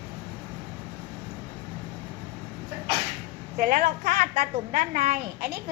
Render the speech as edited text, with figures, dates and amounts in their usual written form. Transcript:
เสร็จแล้วเราคาดตาตุ่มด้านในอันนี้คือ